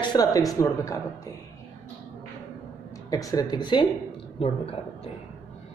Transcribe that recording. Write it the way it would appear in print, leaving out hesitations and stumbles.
X ray ತೆಗೆಸಿ ನೋಡಬೇಕಾಗುತ್ತೆ. X ray ತೆಗೆಸಿ ನೋಡಬೇಕಾಗುತ್ತೆ.